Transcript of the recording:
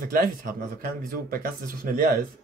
Gleiches haben. Also kein, wieso bei Gas das so schnell leer ist.